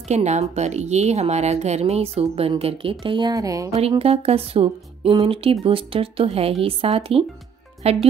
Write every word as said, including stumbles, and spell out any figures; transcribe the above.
के नाम पर ये हमारा घर में ही सूप बन करके तैयार है। मोरिंगा का soup immunity booster तो है ही, साथ ही हड्डियों।